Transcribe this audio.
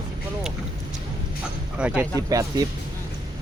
10 กว่าโล 170 80